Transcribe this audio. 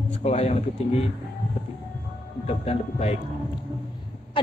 Sekolah yang lebih tinggi, mudah-mudahan lebih baik.